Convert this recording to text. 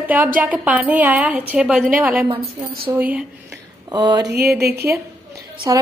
तो अब जाके पानी आया है, 6 बजने वाला है, मानसी यहाँ सोई है। और ये देखिए सारा।